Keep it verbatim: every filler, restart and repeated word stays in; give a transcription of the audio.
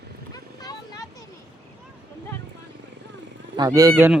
હા, બે બેન.